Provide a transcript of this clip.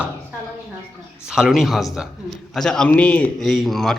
সালনি হাঁসদা। সালনি হাঁসদা। আচ্ছা, আপনি এই মাকে